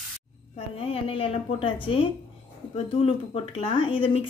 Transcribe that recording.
பாருங்கள், எண்ணெயில் எல்லாம் போட்டாச்சு. இப்போ தூள் உப்பு போட்டுக்கலாம். இதை மிக்ஸ்.